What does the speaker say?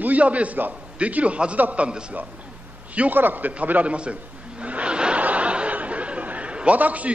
ブイヤベースができるはずだったんですが、ひよ辛くて食べられません。私。